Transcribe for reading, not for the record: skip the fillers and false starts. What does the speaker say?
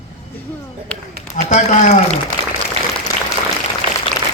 आता टाळ्या वाजवा.